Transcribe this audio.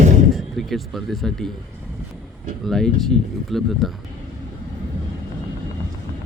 Cricket स्पर्धेसाठी लाईटची उपलब्धता.